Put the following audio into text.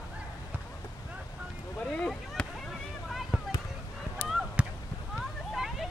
Nobody? Are you intimidated by the ladies, Nico? All the sexy.